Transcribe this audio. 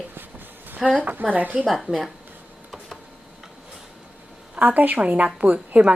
ठळक मराठी बातम्या. आकाशवाणी नागपूर.